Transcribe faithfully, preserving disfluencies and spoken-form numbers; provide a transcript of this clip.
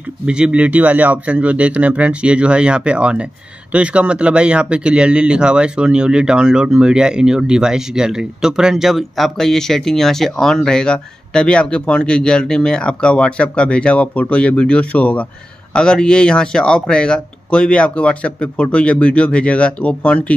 Visibility वाले option जो देख रहे हैं फ्रेंड्स, ये जो है यहाँ पे ऑन है। तो इसका मतलब है यहाँ पे क्लियरली लिखा हुआ है show newly download media in your device gallery. तो फ्रेंड्स जब आपका ये सेटिंग यहाँ से ऑन रहेगा तभी आपके फ़ोन की गैलरी में आपका व्हाट्सएप का भेजा हुआ फ़ोटो या वीडियो शो होगा। अगर ये यहाँ से ऑफ रहेगा तो कोई भी आपके व्हाट्सएप पे फ़ोटो या वीडियो भेजेगा तो वो फ़ोन की।